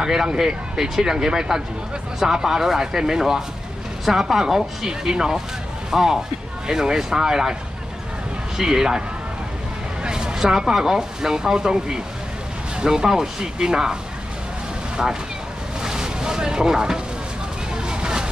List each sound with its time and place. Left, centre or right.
0.0 s speech: centre
8.5 s speech: centre
10.0 s speech: centre
15.8 s boat: centre
17.8 s vehicle: right